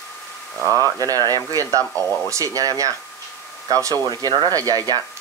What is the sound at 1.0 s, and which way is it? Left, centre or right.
Speech, right.